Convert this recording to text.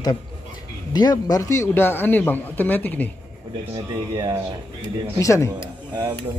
Dia berarti udah aneh Bang, otomatis nih. Udah otomatis ya. Jadi bisa nih? Belum.